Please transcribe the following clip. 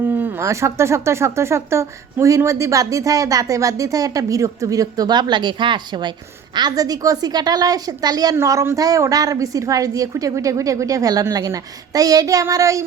শক্ত শক্ত শক্ত শক্ত মুহির মধ্যে বাদ দিয়ে থাকে, দাঁতে বাদ দিয়ে থাকে, একটা বিরক্ত বিরক্ত ভাব লাগে খাওয়ার সময়। আর যদি কচি কাঁঠাল হয় তাহলে আর নরম থাকে, ওটা আর বিচির ফাঁস দিয়ে খুঁটে খুঁটে খুঁটে খুঁটে ফেলান লাগে না। তাই এইটা আমার ওই।